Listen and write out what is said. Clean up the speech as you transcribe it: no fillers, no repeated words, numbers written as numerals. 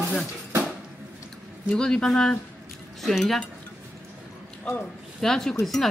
子，你过去帮他选一下。嗯。等下去 Christina。